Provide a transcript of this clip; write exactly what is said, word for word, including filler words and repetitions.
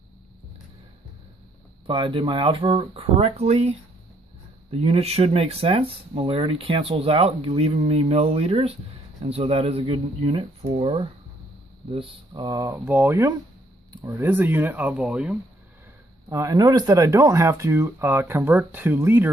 If I did my algebra correctly, the unit should make sense. Molarity cancels out, leaving me milliliters, and so that is a good unit for this uh, volume, or it is a unit of volume. Uh, and notice that I don't have to uh, convert to liters.